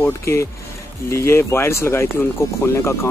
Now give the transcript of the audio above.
के लिए वायर्स लगाई थी उनको खोलने का काम।